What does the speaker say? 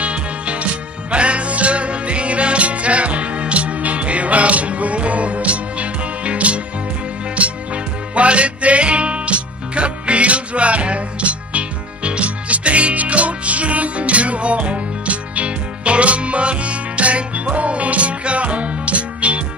Pasadena town, where I'm going. What a day, cut fields right. The stagecoach through New Home for a Mustang pony car.